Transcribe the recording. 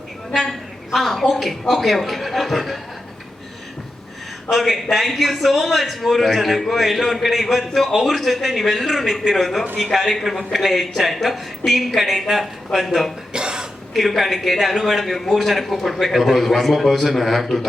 ನಾನು okay. Okay, thank you so much ಮೂರು Thank you. ಜನಕ್ಕೂ. ಎಲ್ಲೋ ಒಂದ್ ಕಡೆ ಇವತ್ತು ಅವ್ರ ಜೊತೆ ನೀವೆಲ್ಲರೂ ನಿಂತಿರೋದು ಈ ಕಾರ್ಯಕ್ರಮಕ್ಕೆಲ್ಲ ಹೆಚ್ಚಾಯ್ತು. ಟೀಮ್ ಕಡೆಯಿಂದ ಒಂದು ಕಿರುಕಾಣಿಕೆ ಇದೆ. ಅನು ಮೇಡಮ್, ಇವ್ರು ಮೂರು ಜನಕ್ಕೂ ಕೊಡ್ಬೇಕಂತ. One more person I have to.